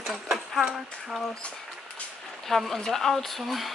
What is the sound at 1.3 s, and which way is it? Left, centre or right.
Speech, centre.